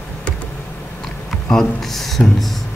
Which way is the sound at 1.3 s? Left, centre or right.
Centre.